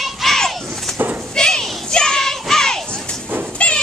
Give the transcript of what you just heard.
H B J H.